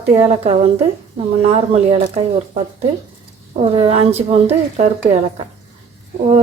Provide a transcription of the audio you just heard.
10 ஏலக்காய் வந்து நம்ம நார்மல் ஏலக்காய் ஒரு 10, ஒரு 5 வந்து கருப்பு ஏலக்காய்.